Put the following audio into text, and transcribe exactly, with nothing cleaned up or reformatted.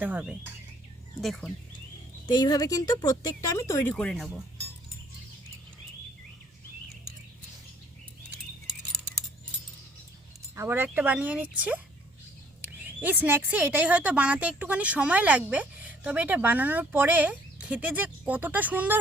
হবে। দেখুন, তো এইভাবে কিন্তু প্রত্যেকটা আমি তৈরি করে নেব। আবার একটা বানিয়ে নিচ্ছি। এই স্ন্যাক্সে এটাই হয়তো বানাতে একটুখানি সময় লাগবে, তবে এটা বানানোর পরে খেতে যে কতটা সুন্দর।